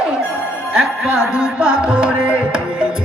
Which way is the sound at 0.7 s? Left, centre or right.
Centre.